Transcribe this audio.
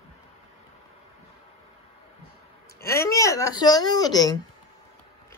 And yeah, that's what I doing.